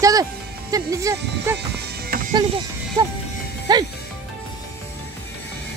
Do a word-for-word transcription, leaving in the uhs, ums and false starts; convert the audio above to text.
चल चल नीचे चल चल नीचे चल चल।